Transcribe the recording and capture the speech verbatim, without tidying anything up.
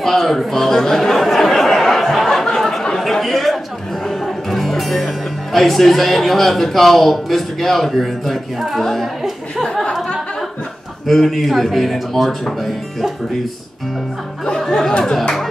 Fire to follow that. Again? Hey, Suzanne, you'll have to call Mister Gallagher and thank him for that. Who knew that being in the marching band could produce a tower?